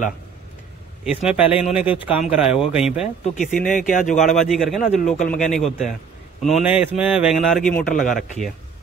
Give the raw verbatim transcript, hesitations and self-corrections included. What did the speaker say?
इसमें पहले इन्होंने कुछ काम कराया होगा कहीं पे, तो किसी ने क्या जुगाड़बाजी करके ना, जो लोकल मैकेनिक होते हैं, उन्होंने इसमें वैगनार की मोटर लगा रखी है।